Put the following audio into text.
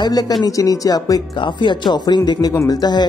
5 लाख का नीचे नीचे आपको एक काफी अच्छा ऑफरिंग देखने को मिलता है।